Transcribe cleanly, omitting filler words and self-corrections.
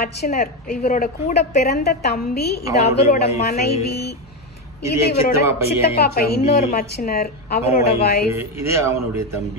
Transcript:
மச்சினர், இவரோட கூட பிறந்த தம்பி, இது அவரோட மனைவி, இது இவரோட சித்தப்பா பையன், இன்னொரு மச்சினர், அவரோட வைஃப், இது அவனுடைய தம்பி.